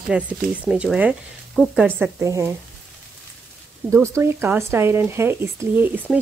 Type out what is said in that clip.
Recipe इसमें जो है कुक कर सकते हैं। दोस्तों ये कास्ट आयरन है, इसलिए इसमें